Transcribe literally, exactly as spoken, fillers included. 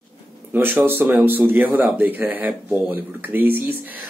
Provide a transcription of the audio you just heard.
नमस्कार दोस्तों, मैं हूं सूर्य और आप देख रहे हैं बॉलीवुड क्रेजीज।